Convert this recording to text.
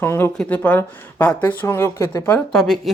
সঙ্গেও খেতে পারো, ভাতের সঙ্গেও খেতে পারো, তবে।